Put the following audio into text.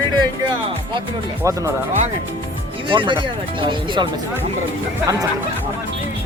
வீடு இங்க பாத்தனூர்ல. போத்தனூரா? வாங்க. ஃபோன் பண்ணுறேன், இன்ஸ்டால் மெசேஜ் அனுப்பிச்சு.